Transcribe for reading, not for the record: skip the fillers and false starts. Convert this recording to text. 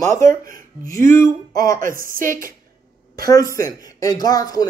Mother, you are a sick person, and God's going